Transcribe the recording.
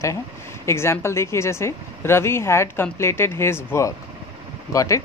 हैं। एग्जाम्पल देखिए, जैसे Ravi had completed his work, got it.